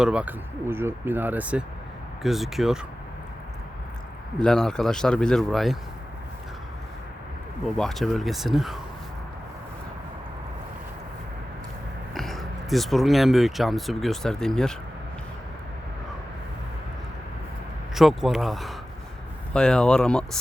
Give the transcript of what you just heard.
Bakın ucu minaresi gözüküyor. Bilen arkadaşlar bilir burayı. Bu bahçe bölgesini. Duisburg'un en büyük Camisi bu gösterdiğim yer. Çok var ha. Bayağı var ama.